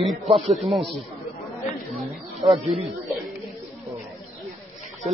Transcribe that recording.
Guéri parfaitement aussi. Elle a guéri.